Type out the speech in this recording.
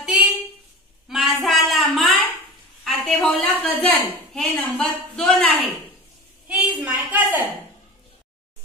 3, माझाला my, आतेभाऊला कझन, hey number 2 आहे. He is my cousin.